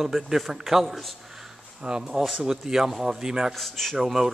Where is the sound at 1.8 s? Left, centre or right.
Centre.